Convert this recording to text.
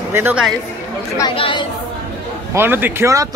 दे दो guys. Bye guys. हुन दिक्खेओ ना।